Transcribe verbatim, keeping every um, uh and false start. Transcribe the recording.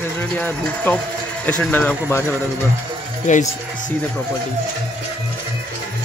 Restaurant या rooftop restaurant मैं आपको बाहर से बता दूंगा। Guys, see the property.